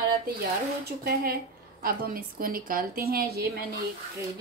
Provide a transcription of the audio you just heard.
हमारा तैयार हो चुका है। अब हम इसको निकालते हैं। ये मैंने एक ट्रे।